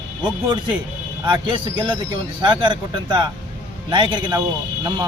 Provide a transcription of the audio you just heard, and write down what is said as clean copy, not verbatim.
ಒಗ್ಗೂಡಿಸಿ ಆ ಕೇಸು ಗೆಲ್ಲೋದಕ್ಕೆ ಒಂದು ಸಹಕಾರ ಕೊಟ್ಟಂಥ ನಾಯಕರಿಗೆ ನಾವು ನಮ್ಮ.